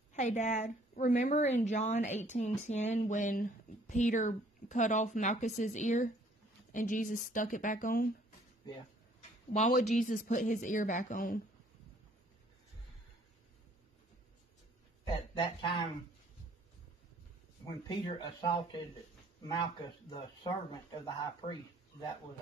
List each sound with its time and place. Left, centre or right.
0.1 s a woman's voice: left
9.5 s a woman's voice: left
15.3 s a woman's voice: centre
17.8 s speech: centre